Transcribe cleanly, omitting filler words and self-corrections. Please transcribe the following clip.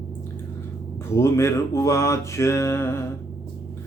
భూమిర్ఉవాచ.